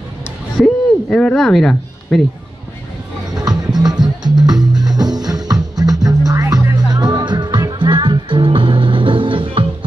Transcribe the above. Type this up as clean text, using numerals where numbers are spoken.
Sí, es verdad, mira. Vení.